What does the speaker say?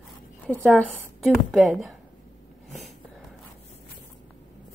It's stupid.